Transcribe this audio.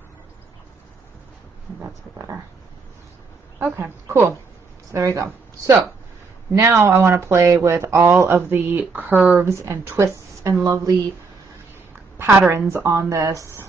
That's a bit better. Okay, cool. So there we go. So now I want to play with all of the curves and twists and lovely patterns on this.